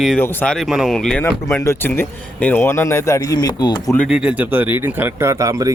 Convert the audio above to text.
ఇది ఒకసారి మనం లేనప్పుడు బండి వచ్చింది. నేను ఓనర్ని అయితే అడిగి మీకు ఫుల్ డీటెయిల్ చెప్తాను. రీడింగ్ కరెక్టా, టాంపరింగ్.